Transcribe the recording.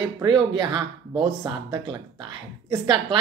प्रयोग यहाँ बहुत सार्थक लगता है। इसका।